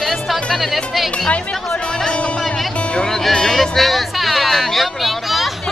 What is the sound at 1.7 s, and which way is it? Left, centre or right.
Speech, centre.